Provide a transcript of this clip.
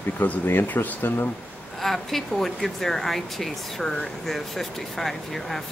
Because of the interest in them? People would give their eye teeth for the 55